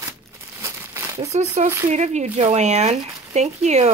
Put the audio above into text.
This was so sweet of you, Joanne. Thank you.